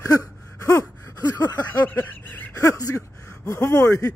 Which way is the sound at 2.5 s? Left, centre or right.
Left.